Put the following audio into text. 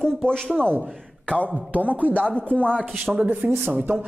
Composto, não. Toma cuidado com a questão da definição. Então,